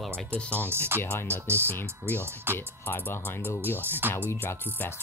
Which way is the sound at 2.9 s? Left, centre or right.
Left.